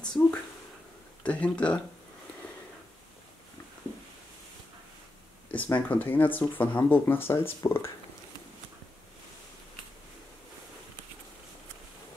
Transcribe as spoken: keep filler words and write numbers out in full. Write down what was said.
Zug dahinter ist mein Containerzug von Hamburg nach Salzburg.